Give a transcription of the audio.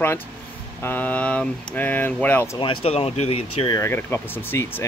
Front. And what else? Well, I still gonna do the interior. I gotta come up with some seats.